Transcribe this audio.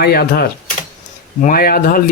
মাই আধার।